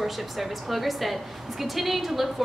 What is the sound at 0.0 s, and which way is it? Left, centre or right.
A woman's voice, centre.